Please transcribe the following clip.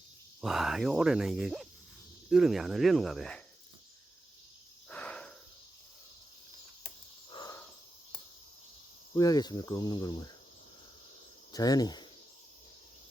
와, 이 올해는 이게 얼음이 안 흘리는가 봐. 후회하겠습니까? 없는 걸 뭐. 자연이.